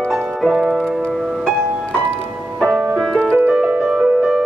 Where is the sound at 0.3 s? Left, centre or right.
Centre.